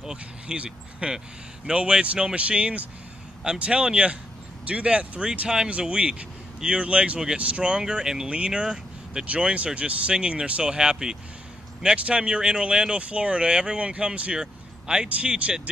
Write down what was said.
Okay, easy. No weights, no machines. I'm telling you, do that 3 times a week. Your legs will get stronger and leaner. The joints are just singing. They're so happy. Next time you're in Orlando, Florida, everyone comes here. I teach at